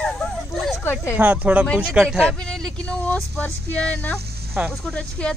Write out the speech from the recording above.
पूंछ cut है. हाँ, थोड़ा पूंछ कट मैंने देखा है. भी नहीं, लेकिन वो स्पर्श किया है ना, उसको टच किया.